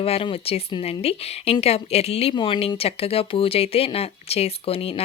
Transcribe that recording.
వారం వచ్చేసిందండి. ఇంకా ఎర్లీ మార్నింగ్ చక్కగా పూజ అయితే చేసుకొని.